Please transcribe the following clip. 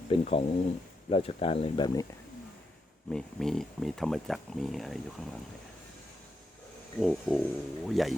เป็นของราชการเลยแบบนี้ มีธรรมจักรมีอะไรอยู่ข้างหลังเนี่ย โอ้โห ใหญ่